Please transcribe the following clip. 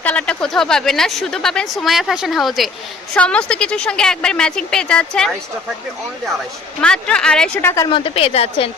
কালারটা কোথাও পাবেন না, শুধু পাবেন সুমাইয়া ফ্যাশন হাউসে। সমস্ত কিছুর সঙ্গে একবার ম্যাচিং পেয়ে যাচ্ছেন। প্রাইসটা থাকবে অনলি 250। মাত্র 250 টাকার মধ্যে পেয়ে যাচ্ছেন।